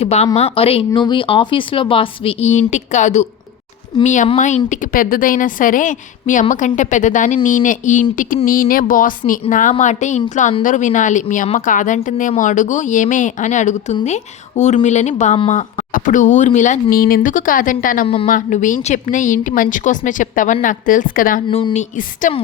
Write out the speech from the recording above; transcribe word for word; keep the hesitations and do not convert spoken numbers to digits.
బామ్మ, ఒరేయ్ నువ్వు ఈ ఆఫీస్లో బాస్వి, ఈ ఇంటికి కాదు. మీ అమ్మ ఇంటికి పెద్దదైనా సరే మీ అమ్మ కంటే పెద్దదాన్ని నేనే, ఈ ఇంటికి నేనే బాస్ని, నా మాటే ఇంట్లో అందరూ వినాలి. మీ అమ్మ కాదంటుందేమో అడుగు ఏమే అని అడుగుతుంది ఊర్మిళని బామ్మ. అప్పుడు ఊర్మిళ, నేనెందుకు కాదంటానమ్మమ్మ, నువ్వేం చెప్పినా ఈ ఇంటి మంచి కోసమే చెప్తావని నాకు తెలుసు కదా, నువ్వు నీ ఇష్టం.